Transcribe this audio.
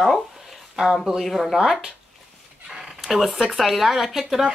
Believe it or not. It was $6.99. I picked it up.